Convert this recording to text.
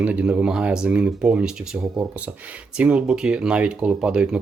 Іноді не вимагає заміни повністю всього корпуса. Ці ноутбуки, навіть коли падають на